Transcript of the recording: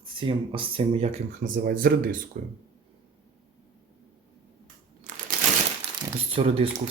Ось цим, як їх називають, з редискою. Ось цю редиску.